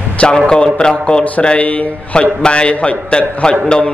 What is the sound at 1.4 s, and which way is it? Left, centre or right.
A man's voice, left.